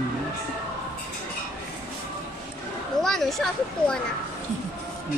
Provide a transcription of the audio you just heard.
หนูว่าหนูชอบทุกตัวนะ